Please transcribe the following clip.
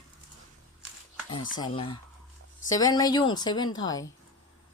ใส่มา เซเว่นไม่ยุ่งเซเว่นถอย